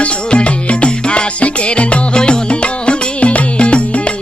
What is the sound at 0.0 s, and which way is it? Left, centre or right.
Music, left.